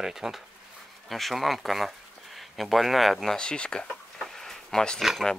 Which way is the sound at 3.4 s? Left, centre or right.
Centre.